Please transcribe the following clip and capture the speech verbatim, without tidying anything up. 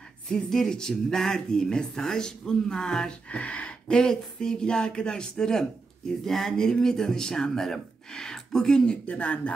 Sizler için verdiği mesaj bunlar. Evet sevgili arkadaşlarım, izleyenlerim ve danışanlarım. Bugünlük de benden.